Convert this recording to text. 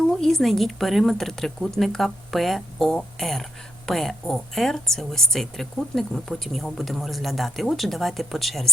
І знайдіть периметр трикутника ПОР. ПОР – це ось цей трикутник, ми потім його будемо розглядати. Отже, давайте по черзі.